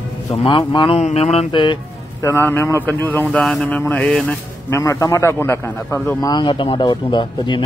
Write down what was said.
سو ماڻهو ميمڻن تي چوندا آهن ميمڻ ڪنجوس هوندا آهن، ميمڻ هي آهن، ميمڻ ٽماٽا ڪونه ٿا کائن. اسان جو مهانگا ٽماٽا وٺون ٿا ته جيئن.